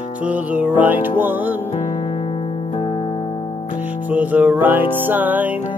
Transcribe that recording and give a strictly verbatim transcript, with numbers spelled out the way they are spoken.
For the right one, for the right sign.